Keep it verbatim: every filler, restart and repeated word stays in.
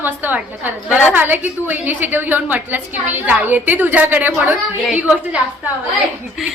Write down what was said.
मस्त वाटलं खरंच. बरं झालं की तू इनिशिएटिव्ह घेऊन म्हटलंस की मी जा- येते तुझ्याकडे म्हणून. ही गोष्ट जास्त आवडली.